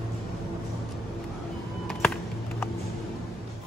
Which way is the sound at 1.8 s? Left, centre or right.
Centre.